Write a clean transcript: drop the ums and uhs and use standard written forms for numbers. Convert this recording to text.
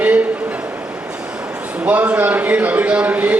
సుభాష్ గారికి, రవి గారికి,